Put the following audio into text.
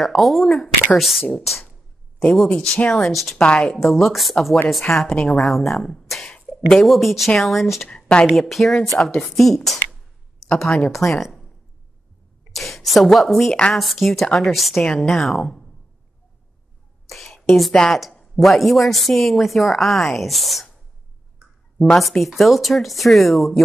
Own pursuit, they will be challenged by the looks of what is happening around them. They will be challenged by the appearance of defeat upon your planet. So what we ask you to understand now is that what you are seeing with your eyes must be filtered through